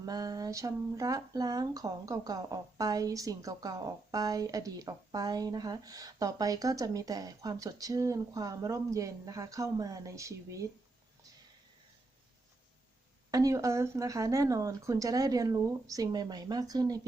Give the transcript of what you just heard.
มาชำระล้างของเก่าๆออกไป สิ่งเก่าๆออกไป อดีตออกไปนะคะ ต่อไปก็จะมีแต่ความสดชื่น ความร่มเย็นนะคะ เข้ามาในชีวิต A New Earth นะคะ แน่นอนคุณจะได้เรียนรู้สิ่งใหม่ๆ มากขึ้นในป